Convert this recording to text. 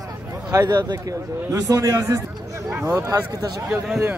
Haydarda keldi. Дӯстони азиз, Nima pastga tashlab keldimi deyman.